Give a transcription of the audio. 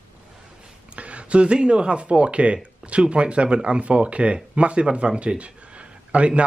So the Zino has 4K, 2.7 and 4K, massive advantage. And it now